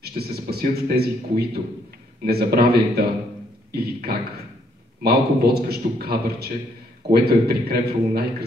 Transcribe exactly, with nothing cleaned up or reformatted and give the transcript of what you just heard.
Ще се спасят тези, които, не забравяй да или как, малко боцкащо кабърче, което е прикрепвало най-красивото.